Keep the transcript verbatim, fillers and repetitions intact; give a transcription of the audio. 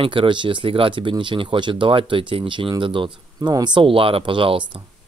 Короче, если игра тебе ничего не хочет давать, то и тебе ничего не дадут. Ну, он Соулара, пожалуйста.